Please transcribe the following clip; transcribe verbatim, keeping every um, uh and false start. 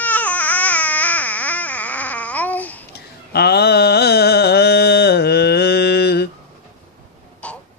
आ।